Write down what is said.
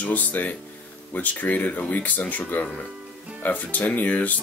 State, which created a weak central government. After 10 years,